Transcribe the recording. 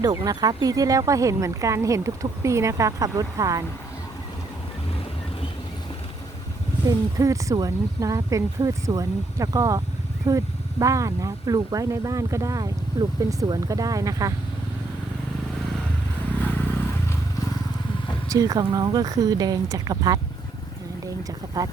ดกนะคะ ปีที่แล้วก็เห็นเหมือนกันเห็นทุกๆ ปีนะคะ ขับรถผ่าน เป็นพืชสวนนะเป็นพืชสวนแล้วก็พืชบ้านนะปลูกไว้ในบ้านก็ได้ ปลูกเป็นสวนก็ได้นะคะ ชื่อของน้องก็คือแดงจักรพรรดิ แดงจักรพรรดิ